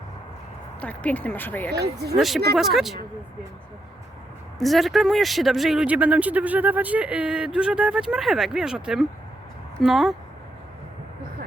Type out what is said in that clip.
Tak, piękny masz ryjek. Dasz się pogłaskać? Zareklamujesz się dobrze i ludzie będą ci dobrze dawać, dużo dawać marchewek, wiesz o tym. No.